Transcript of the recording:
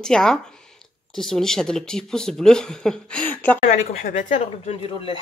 ممتعة. تنسونيش هذا le petit pouce bleu. السلام عليكم حباباتي. Alors نبداو نديروا.